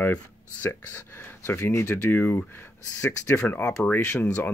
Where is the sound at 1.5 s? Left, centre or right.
Left.